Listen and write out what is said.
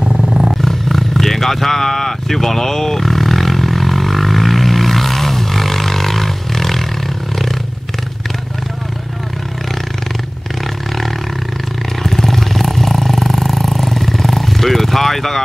贏架撐啊，消防佬！佢條呔得啊！